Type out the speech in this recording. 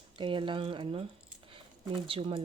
Kaya lang ano, medyo